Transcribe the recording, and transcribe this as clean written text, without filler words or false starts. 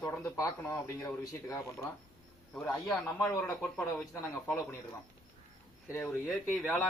தொடர்ந்து பார்க்கணும் அப்படிங்கிற ஒரு விஷயத்துக்காக பண்ணுறோம். ஒரு ஐயா நம்மாழ்வாரோட கோட்பாடை வச்சு தான் நாங்கள் ஃபாலோ பண்ணிட்டு இருக்கோம். சரி, ஒரு இயற்கை வேளாண்.